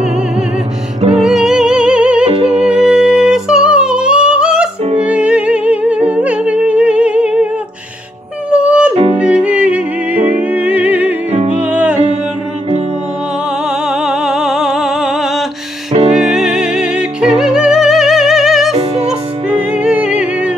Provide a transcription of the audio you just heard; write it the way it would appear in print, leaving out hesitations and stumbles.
E chi sospiri la libertà, e chi sospiri.